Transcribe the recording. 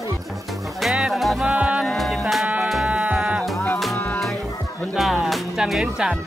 Oke teman-teman, kita bentar, Can gencan.